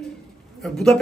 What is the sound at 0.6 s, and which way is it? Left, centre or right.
Speech, centre.